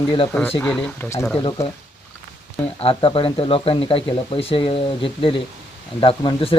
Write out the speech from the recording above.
दिलं, पैसे गेले आणि ते लोक आतापर्यंत लोकांनी काय केलं, पैसे घेतलेले डॉक्युमेंट दुसऱ्या.